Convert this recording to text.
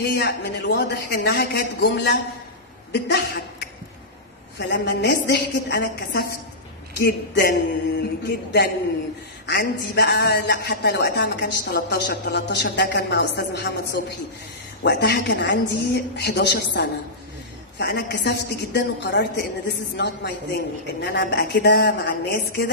هي من الواضح انها كانت جملة بتضحك، فلما الناس ضحكت أنا اتكسفت جدا جدا. عندي بقى لا حتى لو وقتها ما كانش 13، 13 ده كان مع أستاذ محمد صبحي، وقتها كان عندي 11 سنة. فأنا اتكسفت جدا وقررت ان this is not my thing، ان أنا ابقى كده مع الناس كده.